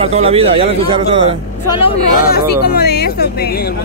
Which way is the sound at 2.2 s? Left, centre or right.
Left.